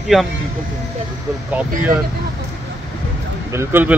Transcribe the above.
कि हम बिल्कुल बिल्कुल कॉफ़ी और बिल्कुल।